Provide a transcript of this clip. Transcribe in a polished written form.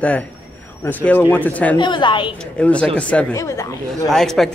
That. On a scale of 1 to 10, It was like. It was like a 7. It was like. I expected.